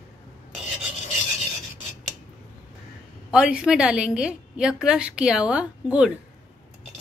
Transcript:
और इसमें डालेंगे यह क्रश किया हुआ गुड़।